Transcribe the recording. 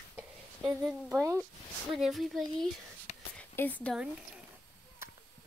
And then, but when everybody is done,